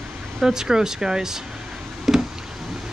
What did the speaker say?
That's gross, guys.